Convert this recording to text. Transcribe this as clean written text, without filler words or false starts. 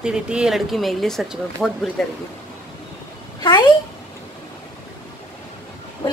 रहती है ये लड़की मेरे लिए सच में बहुत बुरी तरह की। हाय।